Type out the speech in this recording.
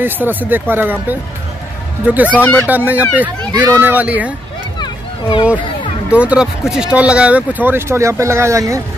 इस तरह से देख पा रहे हो यहाँ पे, जो कि शाम के टाइम में यहाँ पे भीड़ होने वाली है। और दोनों तरफ कुछ स्टॉल लगाए हुए हैं, कुछ और स्टॉल यहाँ पे लगाए जाएंगे।